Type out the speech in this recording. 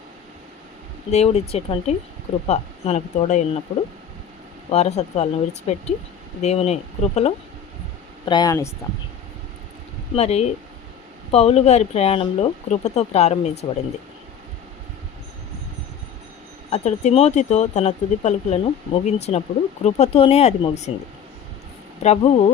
దేవుడిచ్చేటువంటి కృప మనకు తోడై ఉన్నప్పుడు వారసత్వాలను విడిచిపెట్టి దేవుని కృపలో ప్రయాణిస్తాం. మరి పౌలు గారి ప్రయాణంలో కృపతో ప్రారంభించబడింది. అతడు తిమోతితో తన తుది పలుకులను ముగించినప్పుడు కృపతోనే అది ముగిసింది. ప్రభువు